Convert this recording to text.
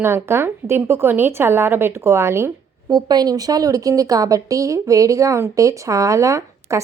దింపుకొని చల్లారబెట్టుకోవాలి. 30 నిమిషాలు ఉడికింది కాబట్టి వేడిగా ఉంటే చాలా.